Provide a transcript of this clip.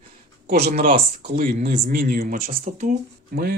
Кожен раз, коли ми змінюємо частоту, ми